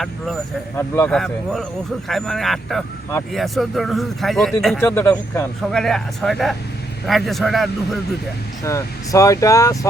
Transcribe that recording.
Heart block আছে। Heart block আছে। হ্যাঁ, ওষুধ খাই মানে 8টা 14টা ওষুধ খাই। প্রতিদিন 14টা ওষুধ খান? সকালে 6টা, রাতে 6টা, দুপুরে 2টা। হ্যাঁ, 6টা।